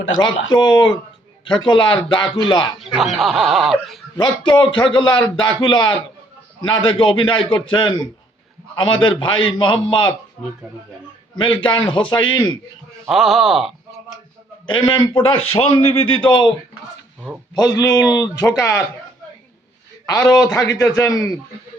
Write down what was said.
রক্ত খেকলার ডাকুলা, রক্ত খেকলার ডাকুলার নাটকে অভিনয় করছেন আমাদের ভাই মোহাম্মদ মেলকান হোসাইন। MM প্রোডাকশন নিবেদিত ফজলুল ঝোকার। আরও থাকিতেছেন।